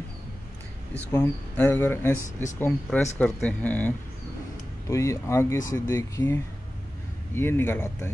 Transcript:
इसको हम अगर इसको हम प्रेस करते हैं तो ये आगे से देखिए ये निकल आता है।